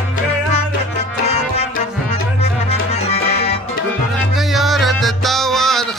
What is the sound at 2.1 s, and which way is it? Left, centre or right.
Music, centre.